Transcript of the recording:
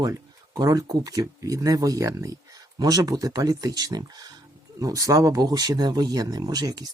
Король кубків, він не воєнний, може бути політичним. Ну, слава Богу, ще не воєнний, може, якийсь.